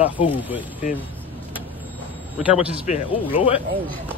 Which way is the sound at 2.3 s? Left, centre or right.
Centre.